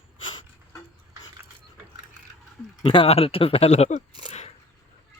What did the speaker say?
আর একটু ফেলো।